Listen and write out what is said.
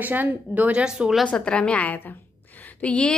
Question 2016-17 में आया था। तो ये